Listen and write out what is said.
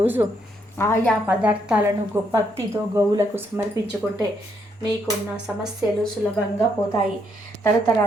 రోజు ఆయా పదార్థాలను భక్తితో గోవులకు సమర్పించుకుంటే మీకున్న సమస్యలు సులభంగా పోతాయి. తరతరాలు.